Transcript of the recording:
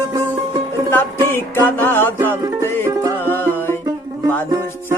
শুধু নাম ঠিকানা জানতে পাই মানুষ।